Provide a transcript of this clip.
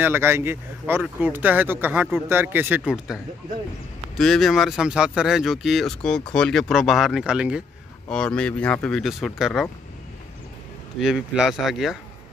लगाएंगे और टूटता है तो कहाँ टूटता है और कैसे टूटता है। तो ये भी हमारे शमशाद सर हैं जो कि उसको खोल के पूरा बाहर निकालेंगे और मैं भी यहाँ पे वीडियो शूट कर रहा हूँ। तो ये भी प्लास आ गया।